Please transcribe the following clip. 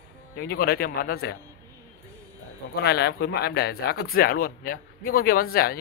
Nhưng những con đấy thì em bán giá rẻ. Còn con này là em khuyến mại em để giá cực rẻ luôn nhé. Những con kia bán rẻ.